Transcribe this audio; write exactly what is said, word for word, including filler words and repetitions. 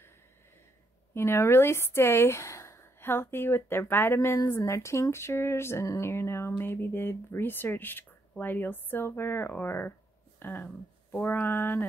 you know, really stay healthy with their vitamins and their tinctures, and, you know, maybe they've researched colloidal silver or um, boron.